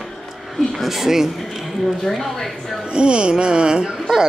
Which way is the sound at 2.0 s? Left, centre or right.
Centre.